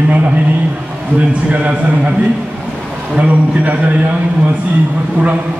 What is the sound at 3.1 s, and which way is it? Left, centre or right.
Speech, right.